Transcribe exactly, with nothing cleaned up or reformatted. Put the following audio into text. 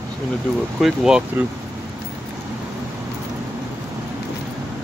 Just gonna do a quick walkthrough.